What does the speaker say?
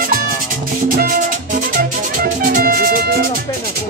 Las penas.